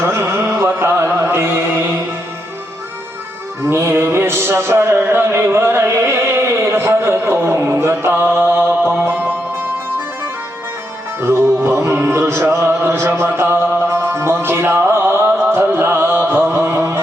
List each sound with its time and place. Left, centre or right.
0.0 s carnatic music: right
3.6 s music: right
11.2 s music: right